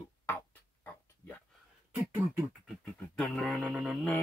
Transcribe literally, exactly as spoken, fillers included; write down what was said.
Out, out, yeah.